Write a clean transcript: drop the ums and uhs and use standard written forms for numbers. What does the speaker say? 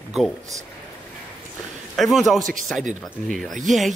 Goals. Everyone's always excited about the new year. Like, yeah,